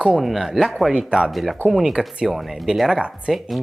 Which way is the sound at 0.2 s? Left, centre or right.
Centre.